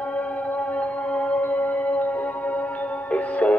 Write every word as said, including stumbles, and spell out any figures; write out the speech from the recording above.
(no speech)